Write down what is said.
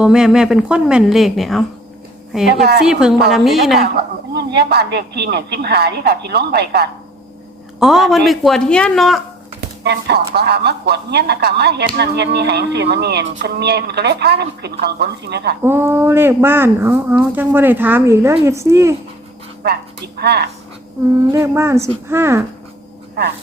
แม่เป็นคนแม่นเลขเนี่ยเอาให้ FC เพิ่งบารมีนะ มันยาบ้านเลขที่เนี่ย15นี่ค่ะที่ลงไปค่ะ อ๋อมันไปกวดเฮียนเนาะ แม่นค่ะว่ามากวดเฮียนนะคะมาเฮ็ดนั่นเฮ็ดนี่ให้จังซี่มานี่เพิ่นเมียเพิ่นก็เลยพากันขึ้นข้างบนสิแม่ค่ะ โอ้เลขบ้านเอาจังบ่ได้ถามอีกแล้ว FC ค่ะ15 เลขบ้าน15 ค่ะ